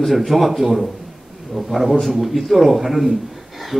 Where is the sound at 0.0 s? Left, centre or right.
Centre.